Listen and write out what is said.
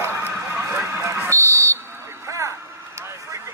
Hey, Pat.